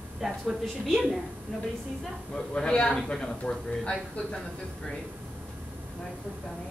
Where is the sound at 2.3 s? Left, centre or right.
Centre.